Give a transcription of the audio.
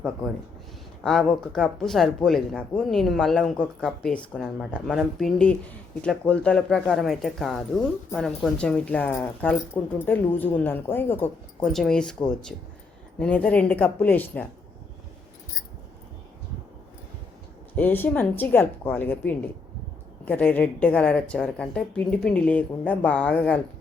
పకోడీ. ఆ ఒక కప్పు సరిపోలేదు నాకు, నేను మళ్ళీ ఇంకొక కప్పు వేసుకున్నాను అనమాట. మనం పిండి ఇట్లా కొలతల ప్రకారం అయితే కాదు, మనం కొంచెం ఇట్లా కలుపుకుంటుంటే లూజుగా ఉందనుకో ఇంకొక కొంచెం వేసుకోవచ్చు. నేనైతే 2 కప్పులు వేసిన. వేసి మంచిగా కలుపుకోవాలి ఇక పిండి. ఇంకా రెడ్ కలర్ వచ్చే వరకు, అంటే పిండి పిండి లేకుండా బాగా.